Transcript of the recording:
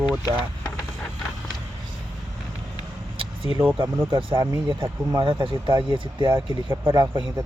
ca. Silokamanukassāmi, yattha bhummā tadassitā, ye sitā girigabbharaṃ, pahitattā